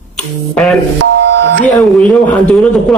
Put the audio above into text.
Haddii aan weyno waxaan dowladda kula.